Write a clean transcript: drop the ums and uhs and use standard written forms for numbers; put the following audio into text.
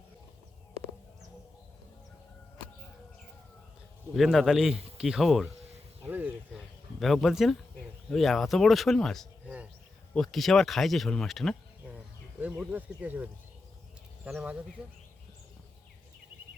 বীরেন্দা, তাহলে কি খবর? ব্যাপক বাজছে না? ওই এত বড় শোল মাছ? হ্যাঁ। ও কিসে আবার খাইছে শোল মাছটা না? হ্যাঁ, ওই মুরগি মাছ খেতে এসে বেঁধেছে। তাহলে মাছ আছে।